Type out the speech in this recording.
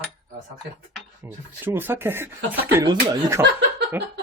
아, 사케. 중국 사케 일본술 아닙니까?